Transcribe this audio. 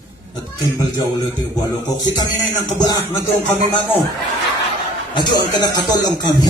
At kimbal jaw ulit ti bualo ko. Si kami na nang kabaak, nagtuong kami mamo. Ajo ang kanakatol ang kami.